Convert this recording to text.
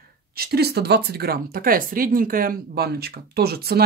420 грамм. Такая средненькая баночка. Тоже цена.